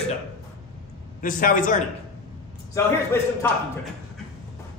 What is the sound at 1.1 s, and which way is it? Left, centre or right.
Speech, left.